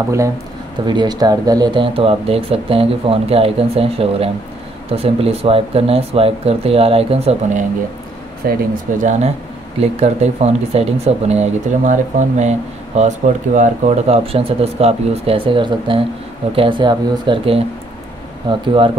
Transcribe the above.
भूलें। तो video start कर लेते हैं। तो आप देख सकते हैं कि फ़ोन के आइकन्स हैं शो हो रहे हैं। तो सिंपली स्वाइप करना है, स्वाइप करते ही all icons open हो जाएंगे। सेटिंग्स पे जाना है, क्लिक करते ही फ़ोन की सेटिंग्स ओपन हो जाएगी। तो जो हमारे फ़ोन में hotspot QR code का ऑप्शन है तो उसका आप यूज़ कैसे कर सकते हैं और कैसे आप यूज़ करके QR।